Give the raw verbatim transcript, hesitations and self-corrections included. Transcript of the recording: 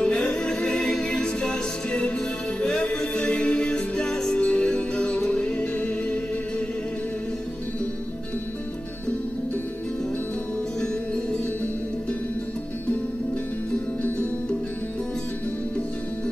Everything is dust in the Everything is dust in the wind.